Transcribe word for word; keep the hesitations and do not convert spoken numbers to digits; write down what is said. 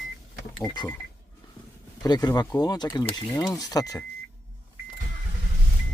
Off. 브레이크를 밟고 짧게 누르시면 스타트.